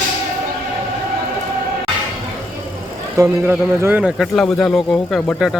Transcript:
તો મિત્રો, તમે જોયું ને કેટલા બધા લોકો શું કે બટાટા.